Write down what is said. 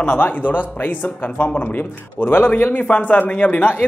பண்ணாதான் இதோட பிரைஸும் கன்ஃபார்ம் பண்ண முடியும். ஒருவேளை ரியல்மி ஃபேன்ஸாக இருந்தீங்க அப்படின்னா.